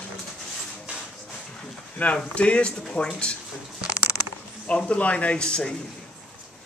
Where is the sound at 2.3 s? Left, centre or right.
Left.